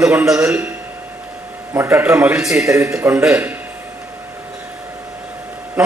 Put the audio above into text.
கொண்டதில் மட்டற்ற மகிழ்ச்சியை தெரிவித்துக் கொண்டு.